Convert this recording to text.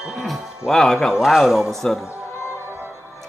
Wow, I got loud all of a sudden.